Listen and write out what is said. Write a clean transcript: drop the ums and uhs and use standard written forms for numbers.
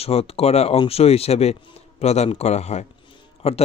শতকরা অংশ হিসাবে প্রদান করা হয়। অর্থাৎ।